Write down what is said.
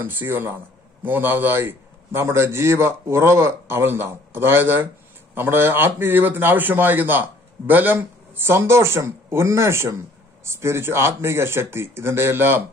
സിയോനിലാണ്. മൂന്നാമതായി നമ്മുടെ ജീവ ഉറവ് അവനിൽ നിന്നാണ്. അതായത് നമ്മുടെ ആത്മീയ ജീവിതത്തിന് ആവശ്യമായിരിക്കുന്ന ബലം, സന്തോഷം, ഉന്മേഷം, സ്പിരിച്വൽ ആത്മീക ശക്തി, ഇതിന്റെ എല്ലാം.